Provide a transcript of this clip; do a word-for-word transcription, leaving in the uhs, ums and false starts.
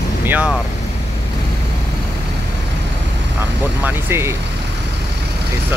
Mior. Ambon Manise. Ini.